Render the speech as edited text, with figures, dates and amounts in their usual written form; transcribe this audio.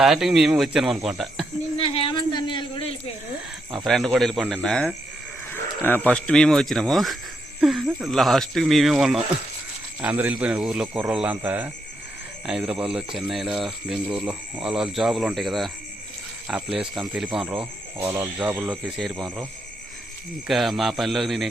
Starting మేము వచ్చాము అనుకుంటా. నిన్న హేమంత్ అన్నయ్యలు కూడా వెళ్ళిపోయారు. మా ఫ్రెండ్ కూడా వెళ్ళిపోండి నిన్న. ఫస్ట్ మేము వచ్చినాము, లాస్ట్కి మేమే ఉన్నాం. అందరు వెళ్ళిపోయినారు ఊర్లో కుర్రోళ్ళు అంతా. హైదరాబాద్లో, చెన్నైలో, బెంగళూరులో వాళ్ళ వాళ్ళ జాబులు ఉంటాయి కదా, ఆ ప్లేస్కి అంత వెళ్ళిపోయినారు. వాళ్ళ వాళ్ళ జాబుల్లోకి చేరిపోయినారు. ఇంకా మా పనిలో నేను.